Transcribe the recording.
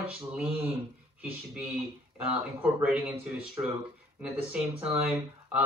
Much lean he should be incorporating into his stroke, and at the same time,